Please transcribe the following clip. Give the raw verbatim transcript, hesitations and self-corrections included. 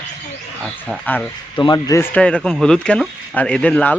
আচ্ছা, আর তোমার ড্রেসটা এরকম হলুদ কেন আর এদের লাল?